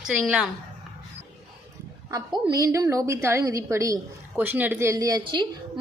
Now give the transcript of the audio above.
சரிங்களா? அப்போது மீண்டும் லோபித்தாலின் விதிப்படி கொஷின் எடுத்து எழுதியாச்சு.